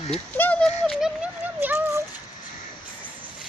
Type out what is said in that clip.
Meow, meow, meow, meow, meow, meow, meow.